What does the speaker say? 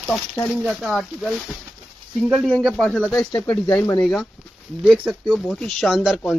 Top selling रहता है article, single design का पार्सल आता है, इस टाइप का डिजाइन बनेगा, देख सकते हो, बहुत ही शानदार।